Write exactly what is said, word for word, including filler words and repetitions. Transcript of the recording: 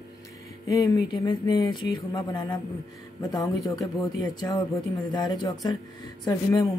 मीठे में शीर खुरमा बनाना बताऊंगी, जो कि बहुत ही अच्छा और बहुत ही मज़ेदार है, जो अक्सर सर्दी में।